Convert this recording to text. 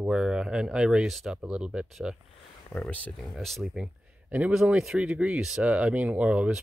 Where and I raised up a little bit where I was sitting, sleeping, and it was only 3 degrees. I mean, well, it was